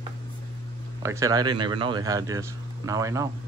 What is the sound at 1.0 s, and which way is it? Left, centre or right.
Speech, centre.